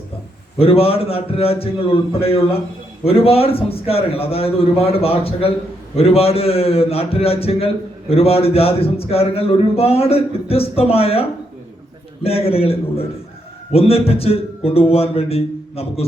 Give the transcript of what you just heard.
ഒരുപാട് നാട്ടുരാജ്യങ്ങൾ ഉൾപ്പെടെയുള്ള ഒരുപാട് സംസ്കാരങ്ങൾ, അതായത് ഒരുപാട് ഭാഷകൾ, ഒരുപാട് നാട്ടുരാജ്യങ്ങൾ, ഒരുപാട് ജാതി സംസ്കാരങ്ങൾ, ഒരുപാട് വ്യത്യസ്തമായ മേഖലകളിലുള്ളവരെ ഒന്നിപ്പിച്ച് കൊണ്ടുപോകാൻ വേണ്ടി നമുക്ക്.